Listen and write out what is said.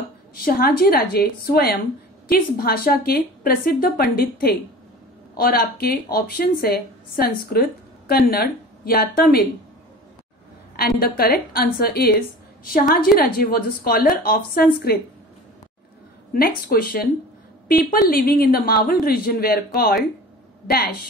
Shahaji Raje स्वयं किस भाषा के प्रसिद्ध पंडित थे? और आपके ऑप्शंस है संस्कृत, कन्नड़ या Tamil. And the correct answer is Shahaji Raje was a scholar of Sanskrit. Next question, people living in the Maval region were called dash.